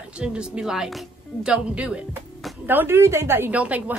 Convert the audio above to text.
And just be like, don't do it. Don't do anything that you don't think will